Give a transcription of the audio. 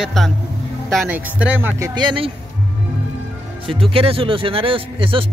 Tan extrema que tiene. Si tú quieres solucionar esos